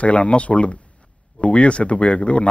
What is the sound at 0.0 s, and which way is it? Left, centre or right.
Speech, left.